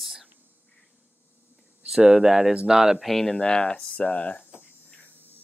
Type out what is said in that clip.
So that is not a pain in the ass.